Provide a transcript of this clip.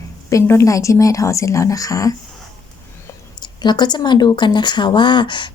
เป็นลวดลายที่แม่ทอเสร็จแล้วนะคะ เราก็จะมาดูกันนะคะว่า